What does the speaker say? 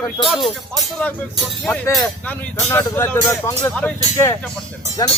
ಮತ್ತೆ ಕರ್ನಾಟಕ ರಾಜ್ಯದ ಕಾಂಗ್ರೆಸ್ ಪಕ್ಷಕ್ಕೆ ಜನ.